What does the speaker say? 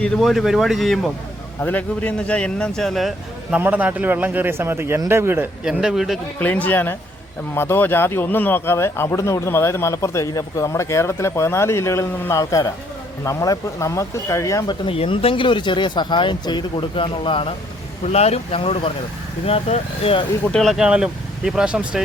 ഇതുപോലൊരു പരിപാടി ചെയ്യുമ്പം അതിലൊക്കെ ഉപരി എന്ന് വെച്ചാൽ എന്നു വെച്ചാൽ നമ്മുടെ നാട്ടിൽ വെള്ളം കയറിയ സമയത്ത് എന്റെ വീട് ക്ലീൻ ചെയ്യാൻ മതമോ ജാതിയോ ഒന്നും നോക്കാതെ അവിടുന്ന് ഇവിടുന്നും, അതായത് മലപ്പുറത്ത് നമ്മുടെ കേരളത്തിലെ 14 ജില്ലകളിൽ നിന്ന ആൾക്കാരാണ്. നമുക്ക് കഴിയാൻ പറ്റുന്ന എന്തെങ്കിലും ഒരു ചെറിയ സഹായം ചെയ്ത് കൊടുക്കുക എന്നുള്ളതാണ് പിള്ളേരും ഞങ്ങളോട് പറഞ്ഞത്. ഇതിനകത്ത് ഈ കുട്ടികളൊക്കെ ആണെങ്കിലും ഈ പ്രാവശ്യം സ്റ്റേറ്റ്.